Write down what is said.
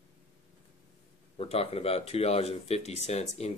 We're talking about $2.50 in